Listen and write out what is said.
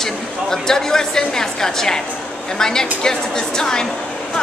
Of WSN Mascot Chat. And my next guest at this time,